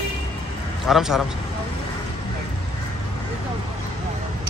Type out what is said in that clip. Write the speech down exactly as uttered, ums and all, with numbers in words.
आराम से, आराम से.